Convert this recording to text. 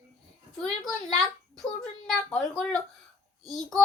붉은 락 푸른 락 얼굴로 이거.